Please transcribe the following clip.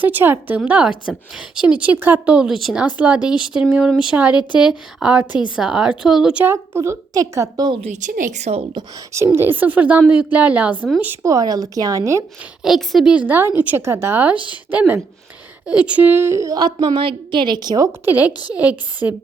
Çarptığımda artı. Şimdi çift katlı olduğu için asla değiştirmiyorum işareti. Artıysa artı olacak. Bu da tek katlı olduğu için eksi oldu. Şimdi sıfırdan büyükler lazımmış. Bu aralık yani. Eksi 1'den 3'e kadar, değil mi? 3'ü atmama gerek yok. Direkt eksi